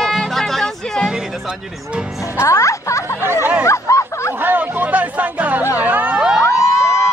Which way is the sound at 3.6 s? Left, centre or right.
Left.